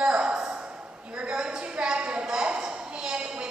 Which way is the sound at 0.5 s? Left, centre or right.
Right.